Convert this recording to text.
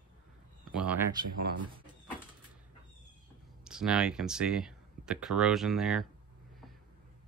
Well, actually, hold on. So now you can see the corrosion there.